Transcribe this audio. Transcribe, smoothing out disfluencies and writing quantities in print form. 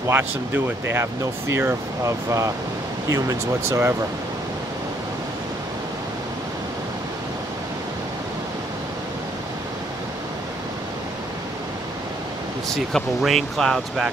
Watch them do it. They have no fear of humans whatsoever. You see a couple rain clouds back